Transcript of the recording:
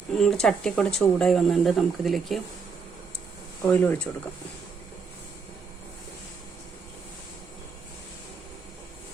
നമ്മുടെ ചട്ടി കൂടെ ചൂടായി വന്നിട്ടുണ്ട്. നമുക്കിതിലേക്ക് ഓയിൽ ഒഴിച്ചു കൊടുക്കാം.